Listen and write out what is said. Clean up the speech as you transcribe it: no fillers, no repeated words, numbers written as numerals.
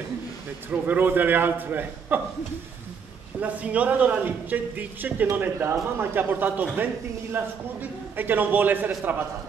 Ne troverò delle altre. La signora Doralice dice che non è dama, ma che ha portato 20.000 scudi e che non vuole essere strapazzata.